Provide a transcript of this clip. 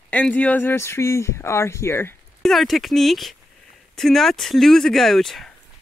And the other three are here. These are technique to not lose a goat.